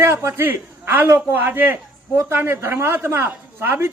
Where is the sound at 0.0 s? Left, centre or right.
Right.